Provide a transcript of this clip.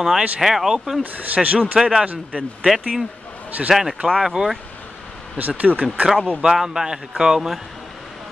On Ice heropend, seizoen 2013. Ze zijn er klaar voor. Er is natuurlijk een krabbelbaan bijgekomen.